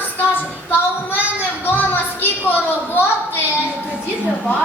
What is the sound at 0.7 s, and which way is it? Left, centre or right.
Child singing, left.